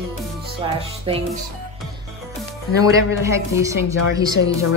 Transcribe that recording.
Slash things. And then whatever the heck these things are, he said these are